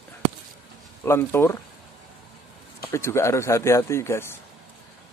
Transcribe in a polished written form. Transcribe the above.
Lentur, tapi juga harus hati-hati guys.